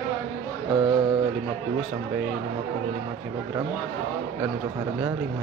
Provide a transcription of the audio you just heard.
50 sampai 55 kg dan untuk harga 5.